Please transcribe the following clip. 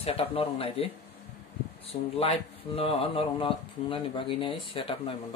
Setup norok naidi. Chwng live no norokno phunuknani bagwi nai setup no emon.